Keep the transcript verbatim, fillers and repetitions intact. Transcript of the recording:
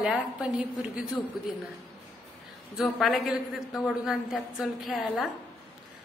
पण ही पोरगी झोपू देणार. झोपायला गेलं की तिथनं वडून आणत्यात, चल खेळायला.